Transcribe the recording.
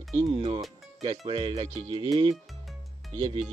این نوع گچ برای لکه‌گیری یه ویدیو.